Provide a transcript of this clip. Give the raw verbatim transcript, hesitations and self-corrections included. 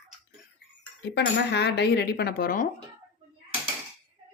இப்போ நம்ம hair dye ready பண்ண போகிறோம்.